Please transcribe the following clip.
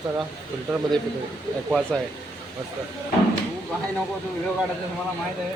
चला, फिल्टरमध्ये पितोय, ॲक्वाचा आहे, मस्त. तू काय नको, तू व्हिडिओ काढायचं मला माहित आहे.